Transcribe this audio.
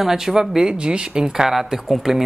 Alternativa B diz em caráter complementar.